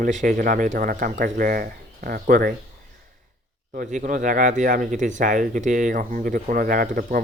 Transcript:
সেই জন্য আমি এই ধরনের কাম কাজগুলো করে। তো যে কোনো জায়গা দিয়ে আমি যদি যাই, যদি এইরকম যদি কোনো জায়গা যদি।